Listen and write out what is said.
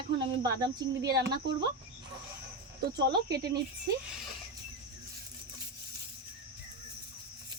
এখন আমি বাদাম চিংড়ি দিয়ে রান্না করব। তো চলো কেটে নিচ্ছি।